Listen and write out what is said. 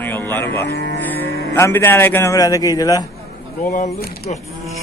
Yolları var. Mən bir dənə əlaqə nömrə də qeyd elə. 050 402.